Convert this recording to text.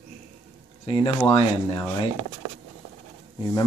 So you know who I am now, right? You remember?